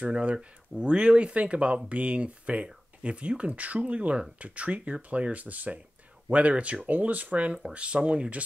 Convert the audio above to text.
Or another, really think about being fair. If you can truly learn to treat your players the same, whether it's your oldest friend or someone you just